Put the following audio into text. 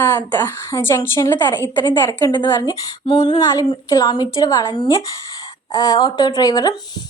ജംഗ്ഷനിൽ ഇത്രയും തിരക്കുണ്ടെന്ന് പറഞ്ഞ് 3-4 കിലോമീറ്റർ വളഞ്ഞ് ഓട്ടോ ഡ്രൈവർ.